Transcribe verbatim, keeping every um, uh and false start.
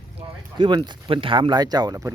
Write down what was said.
คือเพิ่นเพิ่นถามหลายเจ้าแล้วเพิ่น